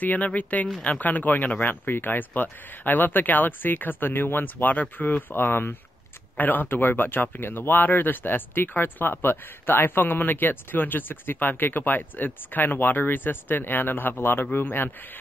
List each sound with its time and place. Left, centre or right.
0.0 s speech: left
5.3 s speech: left